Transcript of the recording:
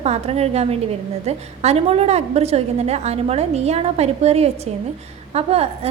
പാത്രം കഴുകാൻ വേണ്ടി വരുന്നത്. അനുമോളോട് അക്ബർ ചോദിക്കുന്നുണ്ട്, അനുമോളെ നീയാണോ പരിപ്പ് കറി വെച്ചതെന്ന്. അപ്പോൾ